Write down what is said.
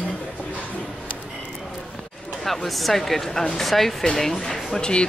That was so good and so filling. What do you